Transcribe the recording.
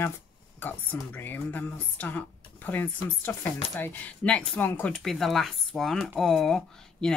I've got some room, then we'll start putting some stuff in. So next one could be the last one, or, you know,